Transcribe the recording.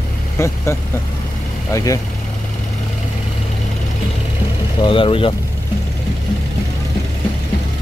Okay. So there we go.